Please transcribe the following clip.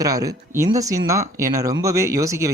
இந்த சீன் தான் என்னை ரொம்பவே யோசிக்க.